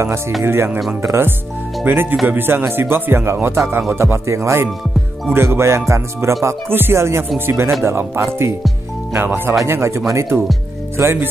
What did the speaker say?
Ngasih heal yang emang deres, Bennett juga bisa ngasih buff yang nggak ngotak ke anggota party yang lain. Udah kebayangkan seberapa krusialnya fungsi Bennett dalam party. Nah, masalahnya nggak cuman itu. Selain bisa